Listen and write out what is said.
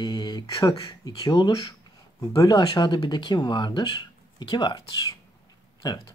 Kök 2 olur. Bölü aşağıda bir de kim vardır? 2 vardır. Evet.